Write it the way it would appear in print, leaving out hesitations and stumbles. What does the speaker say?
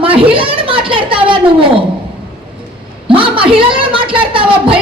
మహిళలను మాట్లాడతావా నువ్వు? మా మహిళలను మాట్లాడతావా?